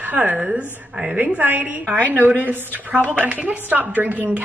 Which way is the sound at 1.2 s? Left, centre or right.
Right.